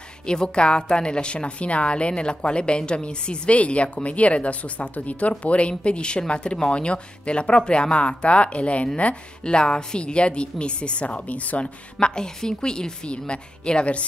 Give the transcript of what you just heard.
evocata nella scena finale nella quale Benjamin si sveglia, come dire, dal suo stato di torpore e impedisce il matrimonio della propria amata, Hélène, la figlia di Mrs. Robinson. Ma fin qui il film e la versione.